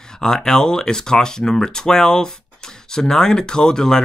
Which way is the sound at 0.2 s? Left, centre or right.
Centre.